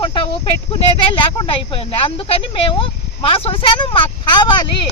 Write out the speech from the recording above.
పెట్టుకునేదే లేకుండా అయిపోయింది. అందుకని మేము మా శ్మశానం మాకు కావాలి.